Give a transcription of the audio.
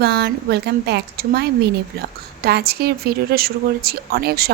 Welcome back to my mini vlog. তো আজকের ভিডিওটা শুরু করেছি অনেক।